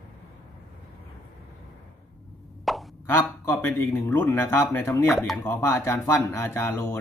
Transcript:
ครับก็เป็นอีกหนึ่งรุ่นนะครับในทำเนียบเหรียญของพระอาจารย์ฟั่นอาจารย์โล